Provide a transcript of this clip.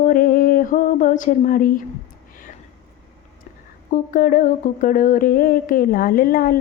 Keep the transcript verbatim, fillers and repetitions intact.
રે હો બહુચર માડી. કુકડો કુકડો રે કે લાલ લાલ.